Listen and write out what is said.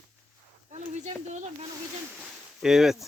Ben okuyacağım da oğlum, ben okuyacağım. Evet.